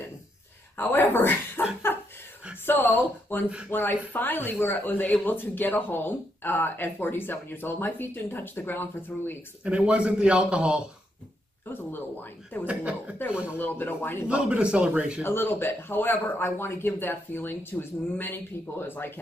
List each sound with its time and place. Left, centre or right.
0.7 s speech: left
1.9 s chuckle: left
2.6 s speech: left
3.4 s speech: centre
3.7 s speech: left
9.6 s speech: centre
11.7 s speech: left
12.6 s speech: right
13.6 s speech: left
14.2 s speech: centre
15.2 s speech: left